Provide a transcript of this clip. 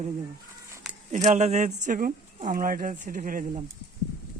দেবো। এই ডালটা যেহেতু চেকুন, আমরা এটা ছেটে ফেলে দিলাম।